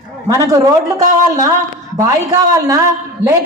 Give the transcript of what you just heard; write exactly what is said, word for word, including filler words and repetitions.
మనకు రోడ్లు కావాలనా, బాయి కావాలనా, లేక.